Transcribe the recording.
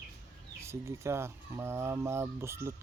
Sige ka, mabuslot.